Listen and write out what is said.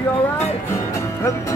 You all right?